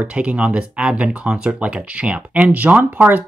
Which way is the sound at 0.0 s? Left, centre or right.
Right.